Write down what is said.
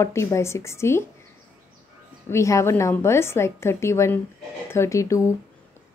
40 by 60. We have a numbers like 31, 32,